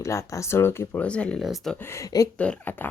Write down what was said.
आता सळो की पळो झालेलं असतं. एकतर आता.